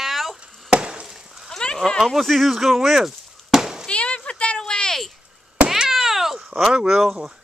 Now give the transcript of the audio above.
Ow. I want to see who's going to win. Damn it, put that away. Now! I will.